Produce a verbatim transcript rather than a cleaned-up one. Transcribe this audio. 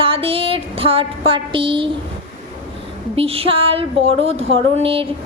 তাদের third party বিশাল বড় ধরনের।